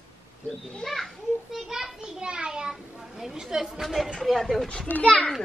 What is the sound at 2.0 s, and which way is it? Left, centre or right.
A child's voice, right.